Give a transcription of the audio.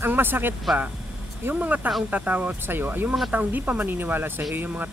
Ang masakit pa, yung mga taong tatawa sa'yo, yung mga taong di pa maniniwala sa'yo, yung mga